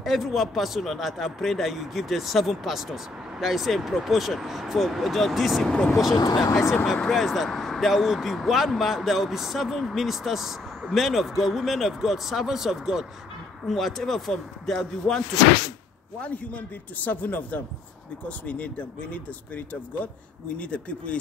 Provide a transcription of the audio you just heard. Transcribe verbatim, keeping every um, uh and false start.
Every one person on earth, I'm praying that you give them seven pastors. That I say in proportion, for you know, this in proportion to that. I say my prayer is that there will be one man, there will be seven ministers, men of God, women of God, servants of God, in whatever form, there will be one to seven. One human being to seven of them, because we need them. We need the Spirit of God. We need the people.